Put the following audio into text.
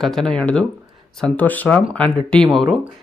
ಕಥೆನ ಎಳೆದು Santosh Ram and team ಅವರು.